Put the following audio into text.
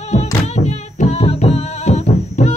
Moja saba.